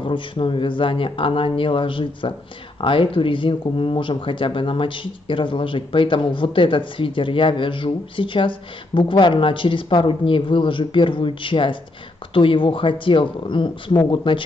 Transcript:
В ручном вязании она не ложится, а эту резинку мы можем хотя бы намочить и разложить. Поэтому вот этот свитер я вяжу сейчас, буквально через пару дней выложу первую часть. Кто его хотел, смогут начать.